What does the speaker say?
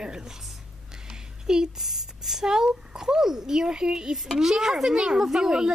It's so cool. Your hair is She has the name of a